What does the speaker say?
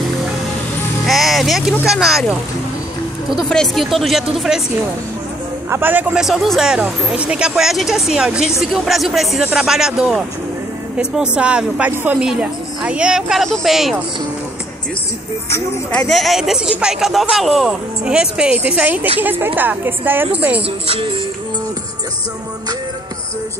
É, vem aqui no Canário, ó. Tudo fresquinho, todo dia tudo fresquinho, ó. Rapaz, aí começou do zero, ó. A gente tem que apoiar a gente assim, ó. Gente assim que o Brasil precisa, trabalhador, responsável, pai de família. Aí é o cara do bem, ó. É desse tipo aí que eu dou valor e respeito. Isso aí tem que respeitar, porque esse daí é do bem.